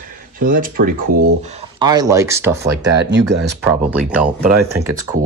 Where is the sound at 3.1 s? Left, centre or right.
Right.